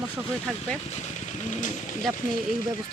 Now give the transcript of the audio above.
হয়ে থাকবে যে আপনি এই ব্যবস্থা।